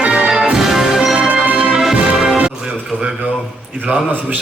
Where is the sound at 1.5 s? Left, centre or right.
Right.